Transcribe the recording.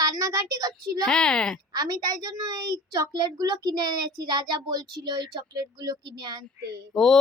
কান্নাকাটি করছিল। হ্যাঁ। আমি তাই জন্য এই চকলেট গুলো কিনে এনেছি, রাজা বলছিল এই চকলেট গুলো কিনে আনতে। ও।